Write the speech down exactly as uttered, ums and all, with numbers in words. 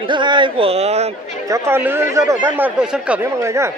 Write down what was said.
Thứ hai của cháu con nữ giữa đội Bát Mập, đội Xuân Cẩm nhé mọi người nhá.